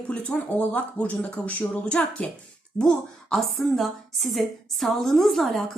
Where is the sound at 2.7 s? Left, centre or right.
Centre.